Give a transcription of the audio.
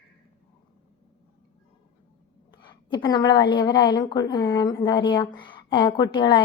ഇപ്പം നമ്മൾ വലിയവരായാലും എന്താ പറയുക, കുട്ടികളായാലും.